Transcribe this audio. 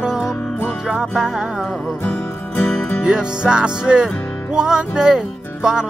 Will drop out. Yes, I said one day bottom.